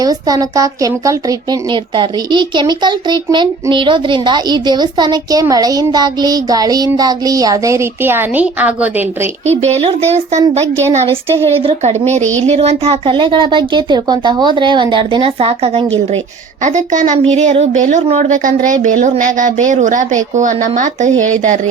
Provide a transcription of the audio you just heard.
ದೇವಸ್ಥಾನಕ್ಕ chemical treatment ನೀಡ್ತಾರ್ರಿ. ಈ chemical treatment ನೀಡೋದ್ರಿಂದ ಈ ದೇವಸ್ಥಾನಕ್ಕೆ ಮಳೆಯಿಂದಾಗ್ಲಿ ಗಾಳಿಯಿಂದಾಗ್ಲಿ ಯಾವ್ದೇ ರೀತಿ ಹಾನಿ ಆಗೋದಿಲ್ರಿ. ಈ ಬೇಲೂರ್ ದೇವಸ್ಥಾನದ ಬಗ್ಗೆ ನಾವೆಷ್ಟೇ ಹೇಳಿದ್ರು ಕಡಿಮೆ ರೀ. ಇಲ್ಲಿರುವಂತಹ ಕಲೆಗಳ ಬಗ್ಗೆ ತಿಳ್ಕೊಂತ ಹೋದ್ರೆ ಒಂದೆರಡ್ ದಿನ ಸಾಕಾಗಂಗಿಲ್ರಿ. ಅದಕ್ಕ ನಮ್ ಹಿರಿಯರು ಬೇಲೂರ್ ನೋಡ್ಬೇಕಂದ್ರೆ ಬೇಲೂರ್ನ್ಯಾಗ ಬೇರೂರಬೇಕು ಅನ್ನೋ ಮಾತು ಹೇಳಿದಾರ್ರಿ.